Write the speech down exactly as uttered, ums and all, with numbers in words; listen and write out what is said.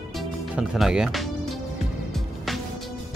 튼튼하게.